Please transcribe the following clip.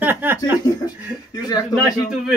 Czyli już jak to Nasi tu.